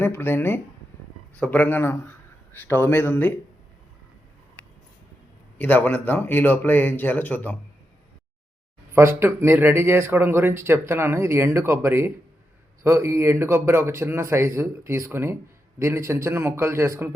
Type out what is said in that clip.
ఇప్పుడు దీన్ని శుభ్రంగా స్టవ్ మీద ఉంది, ఇది అవ్వనిద్దాం. ఈ లోపల ఏం చేయాలో చూద్దాం. ఫస్ట్ మీరు రెడీ చేసుకోవడం గురించి చెప్తున్నాను. ఇది ఎండు కొబ్బరి. సో ఈ ఎండు కొబ్బరి ఒక చిన్న సైజు తీసుకుని దీన్ని చిన్న చిన్న ముక్కలు చేసుకుని.